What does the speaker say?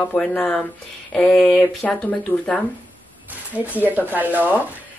Από ένα πιάτο με τούρτα, έτσι για το καλό.